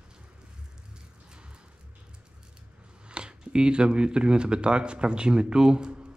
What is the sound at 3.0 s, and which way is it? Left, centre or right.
Speech, right.